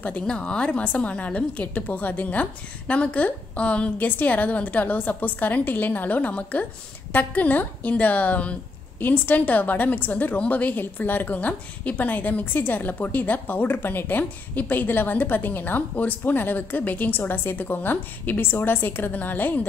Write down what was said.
பார்த்திங்கன்னா 6 மாதம் ஆனாலும் கெட்டு போகாதுங்க. நமக்கு கெஸ்ட் யாராவது வந்துட்டாலோ, சப்போஸ் கரண்ட் இல்லைனாலோ நமக்கு டக்குன்னு இந்த இன்ஸ்டன்ட் வடை மிக்ஸ் வந்து ரொம்பவே ஹெல்ப்ஃபுல்லாக இருக்குங்க. இப்போ நான் இதை மிக்சி ஜாரில் போட்டு இதை பவுட்ரு பண்ணிட்டேன். இப்போ இதில் வந்து பார்த்திங்கன்னா ஒரு ஸ்பூன் அளவுக்கு பேக்கிங் சோடா சேர்த்துக்கோங்க. இப்படி சோடா சேர்க்கறதுனால இந்த